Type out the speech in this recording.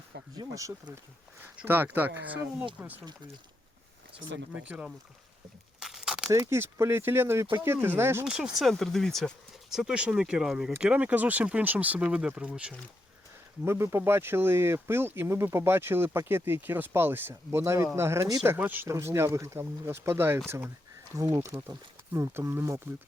Є лише третя. Чому? Так. Це волокна СМП є. Це не кераміка. Це якісь поліетиленові пакети, знаєш? Ні, Ну все в центр, дивіться. Це точно не кераміка. Кераміка зовсім по-іншому себе веде при влучанні. Ми би побачили пил і ми би побачили пакети, які розпалися. Бо навіть на гранітах ось, бачиш, там волокна. руснявих там розпадаються вони. Волокна там. Ну там нема плитки.